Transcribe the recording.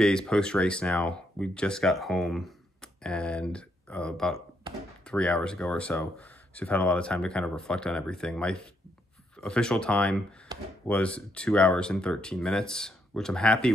Days post race now. We just got home and about 3 hours ago or so. So we've had a lot of time to kind of reflect on everything. My official time was 2 hours and 13 minutes, which I'm happy.